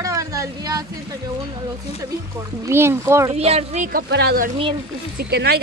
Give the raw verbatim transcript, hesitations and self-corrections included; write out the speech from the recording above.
Ahora, ¿verdad? El día siento que uno lo siente bien cortito. Bien corto. Y bien rico para dormir. Así que no hay.